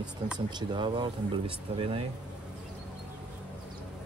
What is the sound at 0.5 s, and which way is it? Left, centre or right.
Speech, centre.